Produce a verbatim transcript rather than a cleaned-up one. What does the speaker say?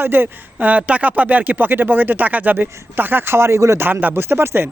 ওই যে টাকা পাবে আর কি, পকেটে পকেটে টাকা যাবে, টাকা খাওয়ার এগুলো ধান্দা, বুঝতে পারছেন?